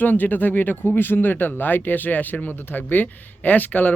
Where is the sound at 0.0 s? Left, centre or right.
Left.